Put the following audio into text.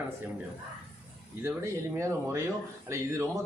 என்ன செய்ய முடியும்? இதை விட எளிமையான முறையோ அல்ல இது ரொம்ப.